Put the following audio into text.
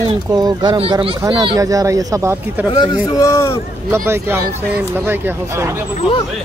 उनको गरम गरम खाना दिया जा रहा है। ये सब आपकी तरफ से है। लब्बैक या हुसैन, लब्बैक या हुसैन।